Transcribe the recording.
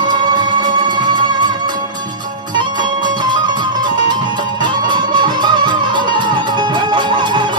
(no speech)